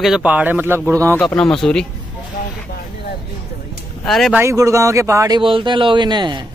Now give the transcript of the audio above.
के जो पहाड़ है, मतलब गुड़गांव का अपना मसूरी। अरे भाई गुड़गांव के पहाड़ी बोलते हैं लोग इन्हें।